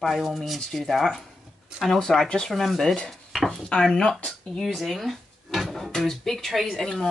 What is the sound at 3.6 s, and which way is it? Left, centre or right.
Speech, centre.